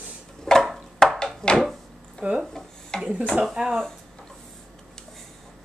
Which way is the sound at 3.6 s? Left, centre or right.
Centre.